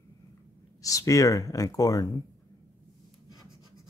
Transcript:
Spear and corn.